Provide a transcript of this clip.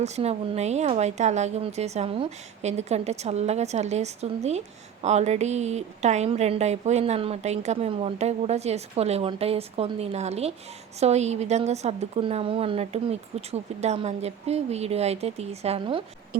ఉన్నాయి, అవైతే అలాగే ఉంచేసాము. ఎందుకంటే చల్లగా చల్లేస్తుంది. ఆల్రెడీ టైం 2 అయిపోయింది అనమాట. ఇంకా మేము వంట కూడా చేసుకోలేము, వంట చేసుకొని తినాలి. సో ఈ విధంగా సర్దుకున్నాము అన్నట్టు మీకు చూపిద్దామని చెప్పి వీడియో అయితే తీశాను.